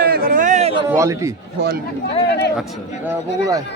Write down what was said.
Quality. আচ্ছা। বগুড়ায়।